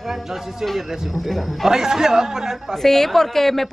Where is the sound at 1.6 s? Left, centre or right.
Centre.